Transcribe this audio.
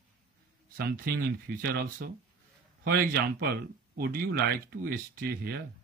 something in future also. For example, would you like to stay here?